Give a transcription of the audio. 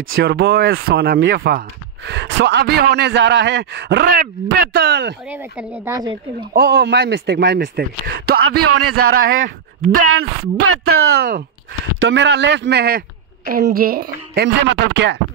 It's your boy Sonam Yefa. So अभी होने जा रहा है rap battle. Rap battle, dance battle. Oh, my mistake, my mistake. तो अभी होने जा रहा है डांस बैटल। तो मेरा लेफ्ट में है MJ। MJ मतलब क्या है?